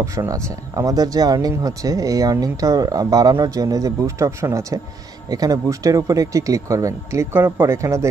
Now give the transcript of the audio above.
Option আছে। আমাদের যে আর্নিং হচ্ছে এই আর্নিংটা বাড়ানোর জন্য যে বুস্ট অপশন আছে, এখানে বুস্টের উপরে একটি ক্লিক করবেন। ক্লিক করার পর এখানে।